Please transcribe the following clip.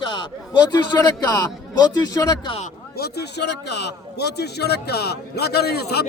2500 টাকা, 2500 টাকা, 2500 টাকা, 2500 টাকা। রাখার।